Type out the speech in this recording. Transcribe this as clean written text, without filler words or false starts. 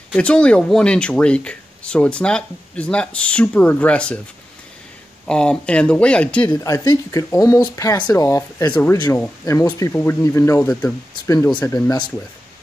It's only a 1-inch rake, so it's not super aggressive. And the way I did it, I think you could almost pass it off as original, and most people wouldn't even know that the spindles had been messed with.